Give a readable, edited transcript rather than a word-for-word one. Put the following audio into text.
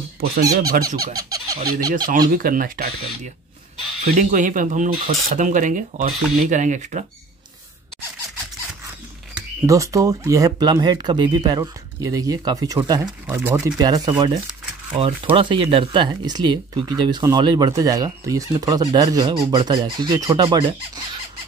Portion जो है भर चुका है और ये देखिए साउंड भी करना स्टार्ट कर दिया। फीडिंग को यहीं पर हम लोग ख़त्म करेंगे और फीड नहीं कराएंगे एक्स्ट्रा। दोस्तों यह है प्लम हेड का बेबी पैरोट। ये देखिए काफ़ी छोटा है और बहुत ही प्यारा सा बर्ड है और थोड़ा सा ये डरता है इसलिए क्योंकि जब इसका नॉलेज बढ़ता जाएगा तो इसमें थोड़ा सा डर जो है वो बढ़ता जाएगा, क्योंकि ये छोटा बर्ड है।